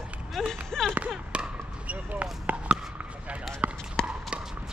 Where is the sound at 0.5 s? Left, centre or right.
Centre.